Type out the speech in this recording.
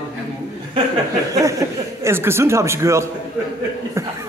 Ist gesund, hab ich gehört.